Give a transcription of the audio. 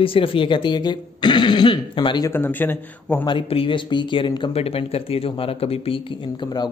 सिर्फ ये कहती है कि हमारी जो कंजम्पशन है वो हमारी previous peak year income पे डिपेंड करती है, जो हमारा कभी पीक इनकम रहा।